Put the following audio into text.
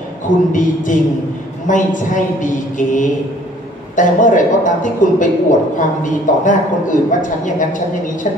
คุณดีจริงไม่ใช่ดีเก แต่เมื่อไหร่ก็ตามที่คุณไปอวดความดีต่อหน้าคนอื่นว่าฉันอย่างนั้นฉันอย่างนี้ฉัน